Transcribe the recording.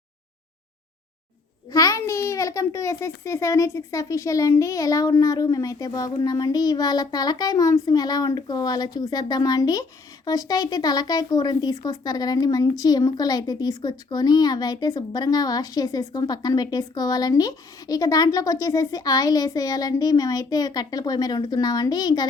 Hi అండి, welcome to SSC 786 official అండి. ఎలా ఉన్నారు? మేమైతే బాగున్నామండి. ఇవాళ తలకాయ మాంసం ఎలా వండుకోవాలో చూసేద్దామా అండి. ఫస్ట్ అయితే తలకాయ కూరని తీసుకొస్తారు కదండి, మంచి ఎముకలు అయితే తీసుకొచ్చుకొని అవి అయితే శుభ్రంగా వాష్ చేసేసుకొని పక్కన పెట్టేసుకోవాలండి. ఇక దాంట్లోకి వచ్చేసేసి ఆయిల్ వేసేయాలండి. మేమైతే కట్టెల పొయ్యి మీద వండుతున్నామండి. ఇంకా.